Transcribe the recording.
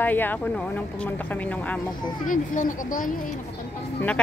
Ako noon nung pumunta kami nung amo ko. Sila, hindi sila nakabaya eh. Nakapantang.